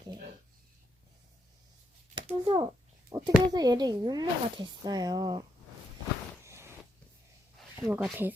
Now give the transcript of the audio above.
그래서 어떻게 해서 얘를 윤모가 됐어요. 윤모가.